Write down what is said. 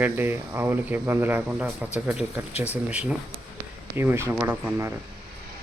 గడ్డి ఆవులకి ఇబ్బంది లేకుండా పచ్చగడ్డి కట్ చేసే మిషన్, ఈ మిషన్ కూడా కొన్నారు.